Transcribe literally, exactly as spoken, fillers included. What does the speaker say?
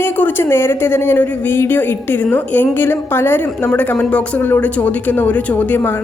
ഇതിനെക്കുറിച്ച് നേരത്തെ തന്നെ ഞാനൊരു വീഡിയോ ഇട്ടിരുന്നു. എങ്കിലും പലരും നമ്മുടെ കമൻറ്റ് ബോക്സുകളിലൂടെ ചോദിക്കുന്ന ഒരു ചോദ്യമാണ്.